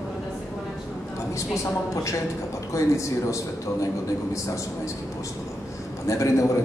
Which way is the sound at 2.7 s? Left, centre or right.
Left.